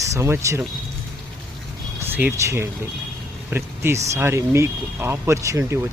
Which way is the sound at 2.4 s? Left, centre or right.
Right.